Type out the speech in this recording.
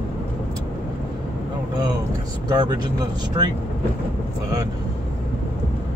I don't know, got some garbage in the street. Fun.